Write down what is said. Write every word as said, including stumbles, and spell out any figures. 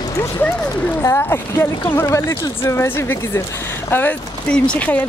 قال لكم مروه Little Zoo ماشي Big Zoo. يمشي خيال.